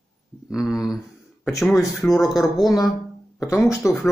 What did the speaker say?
Почему из флюорокарбона? Потому что